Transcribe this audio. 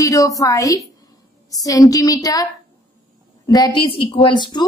05 centimeter, that is equals to.